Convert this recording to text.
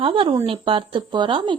அவர் உன்னை பார்த்து பொறாமை.